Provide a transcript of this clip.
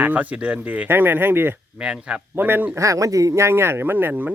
เขาสิเดินดี แห้งแน่นแห้งดี แมนครับ บ่แม่นหากมันสิย่างยากมันแน่นมัน